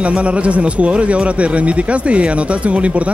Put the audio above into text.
Las malas rachas en los jugadores y ahora te reivindicaste y anotaste un gol importante.